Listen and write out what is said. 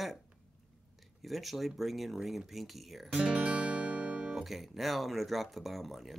Eventually bring in ring and pinky here. Okay, now I'm going to drop the bomb on you.